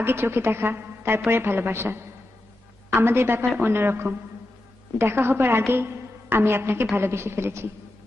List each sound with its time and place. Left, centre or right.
0.0 s a woman's voice: right